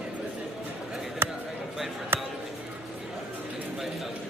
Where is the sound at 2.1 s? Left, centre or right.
Right.